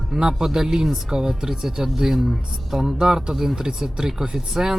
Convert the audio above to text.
На Подолінського 31 стандарт, 1,33 коефіцієнт.